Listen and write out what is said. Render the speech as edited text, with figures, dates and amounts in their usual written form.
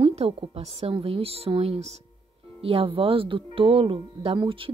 Muita ocupação vêm os sonhos, e a voz do tolo da multidão.